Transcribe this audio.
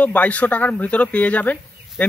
2200 টাকার ভিতরে পেয়ে যাবেন।